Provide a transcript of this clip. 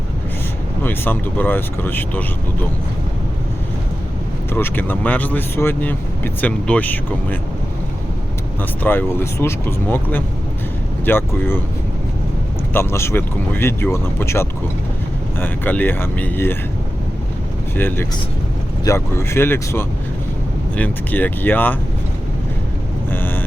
Ну і сам добираюсь, коротше, теж додому. Трошки намерзли сьогодні. Під цим дощиком ми настраювали сушку, змокли. Дякую там на швидкому відео на початку колега мій є Фелікс. Дякую Феліксу. Він такий, як я.